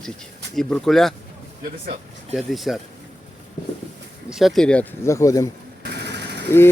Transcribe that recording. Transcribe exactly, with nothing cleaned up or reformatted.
І брокколя? п'ятдесят. п'ятдесят. Десятий ряд. Заходимо. І